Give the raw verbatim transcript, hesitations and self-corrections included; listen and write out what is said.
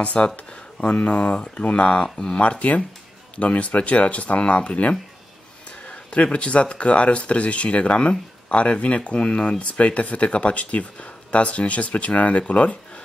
Lansat în luna martie două mii unsprezece, iar acesta în luna aprilie. Trebuie precizat că are o sută treizeci și cinci de grame, are, vine cu un display T F T capacitiv touchscreen în șaisprezece milioane de culori.